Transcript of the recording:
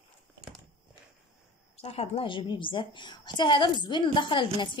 بصراحة الله عجبني بزاف، وحتى هذا مزوين لداخل البنات.